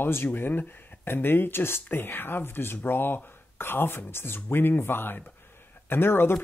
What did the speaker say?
You in, and they have this raw confidence, this winning vibe. And there are other